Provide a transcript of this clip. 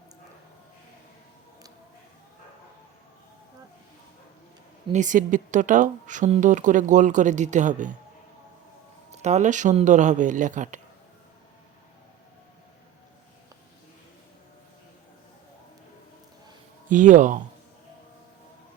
নিচের বৃত্তটাও সুন্দর করে গোল করে দিতে হবে, তাহলে সুন্দর হবে লেখাটি। ইয়।